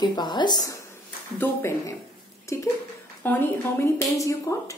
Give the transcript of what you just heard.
के पास दो पेन है, ठीक है। How many pens you got?